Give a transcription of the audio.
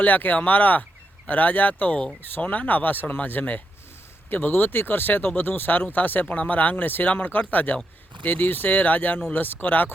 બોલ્યા કે અમારા રાજા તો સોનાના વાસણમાં જમે, કે ભગવતી કરશે તો બધું સારું થશે, પણ અમારા આંગણે શિરામણ કરતા જાઓ. તે દિવસે રાજાનું લશ્કર આખું.